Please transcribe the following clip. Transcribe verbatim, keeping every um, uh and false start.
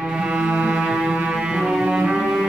(no speech)